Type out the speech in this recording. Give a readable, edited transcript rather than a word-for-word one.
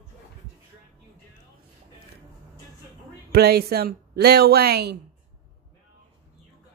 Play some Lil Wayne.